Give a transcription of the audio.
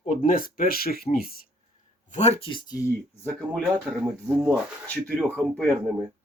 Одне з перших місць. Вартість її з акумуляторами двома 4 амперними.